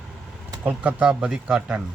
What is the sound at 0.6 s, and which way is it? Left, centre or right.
Speech, right.